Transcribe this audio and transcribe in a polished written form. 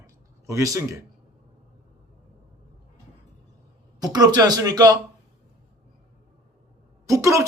여기에 쓴 게. 부끄럽지 않습니까? 부끄럽지.